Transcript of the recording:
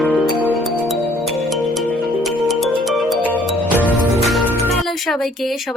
Hello সবাইকে, সবাই।